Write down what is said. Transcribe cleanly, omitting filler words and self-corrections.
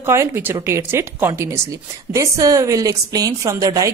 Coil which rotates it continuously. This will explain from the diagram.